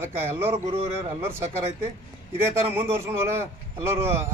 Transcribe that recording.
ಅದಕ್ಕೆ ಎಲ್ಲರೂ ಗುರು ಹಿರಿಯರು ಎಲ್ಲರೂ ಸಹಕಾರ ಐತಿ. ಇದೇ ಥರ ಮುಂದುವರ್ಸ್ಕೊಂಡು ಹೋಲ ಎಲ್ಲರೂ.